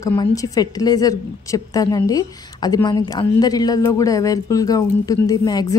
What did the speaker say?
ఒక మంచి ఫెర్టిలైజర్ చెప్తానండి. అది మనకి అందరి ఇళ్లలో కూడా అవైలబుల్గా ఉంటుంది. మ్యాక్సిమం.